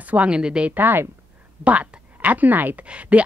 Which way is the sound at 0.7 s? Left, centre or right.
Right.